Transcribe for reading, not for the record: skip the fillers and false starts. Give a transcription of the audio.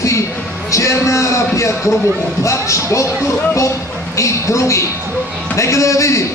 Черна Арапия, Гробокопач, Доктор Поп и други. Нека да я видим.